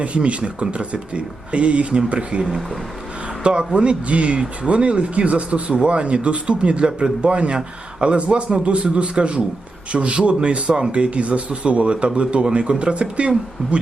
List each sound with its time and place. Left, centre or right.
0.0 s speech: right